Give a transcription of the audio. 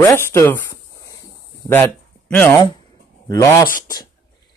Rest of that, lost.